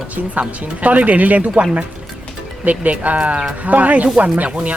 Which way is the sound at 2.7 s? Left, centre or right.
Right.